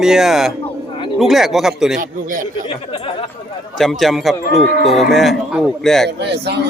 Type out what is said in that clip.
เมีย ลูกแรกบ่ครับตัวนี้ ครับลูกแรกครับ จำจำครับลูกโตแม่ลูกแรก ไว้เศร้า